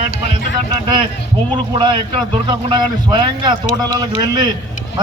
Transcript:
ఎందుకంటే పువ్వులు కూడా ఎక్కడ దొరకకుండా కానీ స్వయంగా తోటలకు వెళ్ళి.